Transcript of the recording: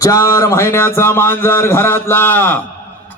4 महिन्याचा मांजर घरातला.